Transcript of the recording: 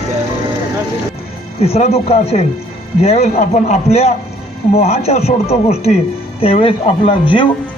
तिसरं दुःख असेल, ज्यावेळेस आपण आपल्या मोहाच्या सोडतो गोष्टी, त्यावेळेस आपला जीव.